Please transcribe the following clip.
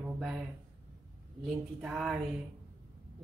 Bene, l'entità.